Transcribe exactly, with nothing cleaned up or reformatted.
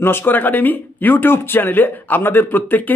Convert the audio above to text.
Naskar academy YouTube চ্যানেলে আপনাদের প্রত্যেককে।